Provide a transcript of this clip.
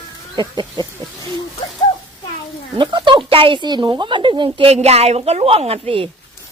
หนูก็ตกใจนะ หนูก็ตกใจสิ หนูก็มาดึงกางเกงยายมันก็ร่วงอ่ะสิ